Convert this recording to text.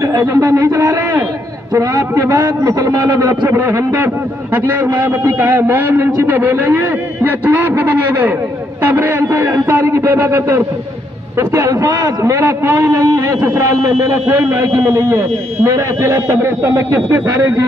Agenda नहीं चला रहे हैं। चुनाव के बाद मुसलमानों के सबसे बड़े हमदर्द अखिलेश मायावती का है, मॉब लिंचिंग में बोलेंगे या चुनाव खत्म हो गए। तबरेज अंसारी की बेवा का दर्द, उसके अल्फाज, मेरा कोई नहीं है ससुराल में, मेरा कोई मायके में नहीं है, मेरा अकेला तबरेज था, मैं किसके सहारे जी।